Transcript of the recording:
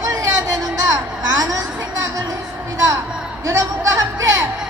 해야 되는가 많은 생각을 했습니다. 여러분과 함께.